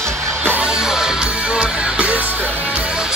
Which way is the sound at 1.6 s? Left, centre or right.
Right.